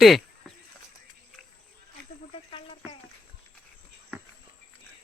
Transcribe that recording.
ते. आता कुठं काढणार काय?